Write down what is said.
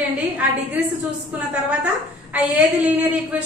ఆ డిగ్రీస్ చూసుకున్న తర్వాత ఆ ఏది లీనియర్ ఈక్వేషన్.